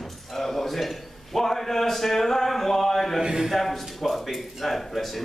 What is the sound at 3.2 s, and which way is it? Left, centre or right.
Speech, right.